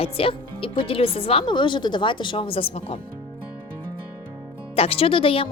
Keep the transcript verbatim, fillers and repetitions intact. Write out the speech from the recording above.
І поділюся з вами, ви вже додавайте, що вам за смаком. Так, що додаємо?